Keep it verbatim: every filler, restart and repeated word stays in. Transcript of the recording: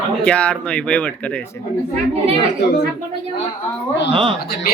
ક્યારનો એ વહીવટ કરે છે. હા.